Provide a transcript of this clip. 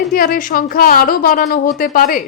ভলেন্টিয়ারের সংখ্যা আরও বাড়ানো হতে পারে।